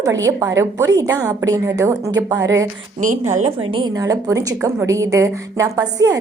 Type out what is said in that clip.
வழியை பாரு, புரியுதா அப்படின்னதும், இங்க பாரு, நீ நல்லவனே என்னால புரிஞ்சுக்க முடியுது. நான் பசியா